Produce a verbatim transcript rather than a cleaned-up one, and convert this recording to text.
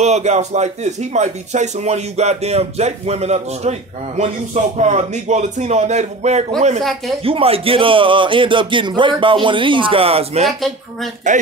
Bug outs like this. He might be chasing one of you goddamn Jake women up the street. One of you so-called Negro, Latino, or Native American women. Second. You might get uh, uh end up getting raped by one of these guys, man. Second Corinthians. Hey.